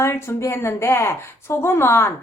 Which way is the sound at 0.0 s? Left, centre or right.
Left.